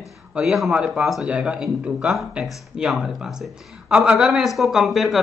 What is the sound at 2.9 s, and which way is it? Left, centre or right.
Speech, centre.